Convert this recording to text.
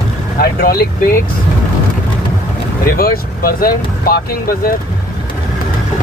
Hydraulic brakes, reverse buzzer, parking buzzer.